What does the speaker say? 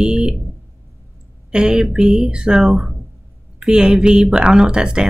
VAB, so VAV, but I don't know what that stands.